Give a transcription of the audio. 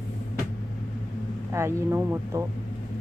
อายิโนะโมะโต๊ะ